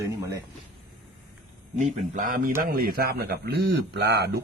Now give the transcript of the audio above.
นี่มาเลย นี่เป็นปลามีร่างเลทราบนะครับลือปลาดุก